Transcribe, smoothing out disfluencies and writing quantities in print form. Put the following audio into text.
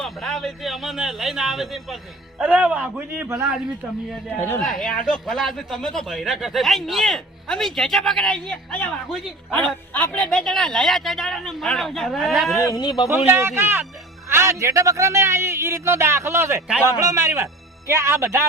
સંભળાવે છે, અમને લઈને આવે છે પછી. અરે વાઘુજી, ભલા આદમી તમે લ્યા. અલા, હેડો ભલા આદમી, તમે તો બૈરા કરશે. એ ન્યે, અમે જજે પકડાઈ છીએ. અલ્યા વાઘુજી, હાલો, આપણે બે જણા લયા તે દાડાને મનાવ છે. અરે રેહની બબુડી હતી. આ જેઠા બકરા ને આ ઈ રીતનો દાખલો છે. સાંભળો મારી વાત કે આ બધા.